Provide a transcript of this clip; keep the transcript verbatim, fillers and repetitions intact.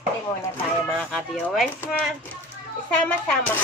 Hindi muna tayo mga ka-viewers ha. Isama-sama.